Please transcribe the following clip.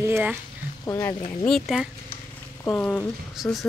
Con Adrianita, con sus.